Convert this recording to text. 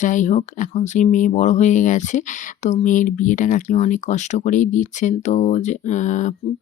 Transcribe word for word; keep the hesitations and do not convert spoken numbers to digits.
যাই হোক, এখন সেই মেয়ে বড় হয়ে গেছে, তো মেয়ের বিয়েটা কাকিমা অনেক কষ্ট করেই দিচ্ছেন। তো যে।